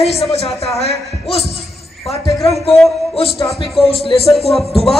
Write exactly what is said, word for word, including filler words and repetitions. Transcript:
नहीं समझ आता है, उस पाठ्यक्रम को, उस टॉपिक को, उस लेसन को आप दोबारा।